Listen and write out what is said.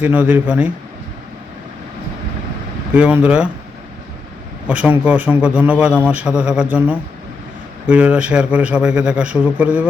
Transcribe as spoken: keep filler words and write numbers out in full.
নদীর পানি। প্রিয় বন্ধুরা, অসংখ্য অসংখ্য ধন্যবাদ আমার সাথে থাকার জন্য। ভিডিওটা শেয়ার করে সবাইকে দেখার সুযোগ করে দেবে।